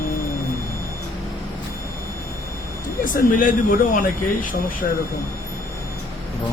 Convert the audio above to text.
ঠিক আছে, মিলাই দিব। ওটা অনেকেই সমস্যা এরকম।